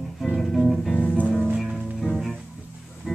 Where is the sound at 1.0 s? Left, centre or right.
Left.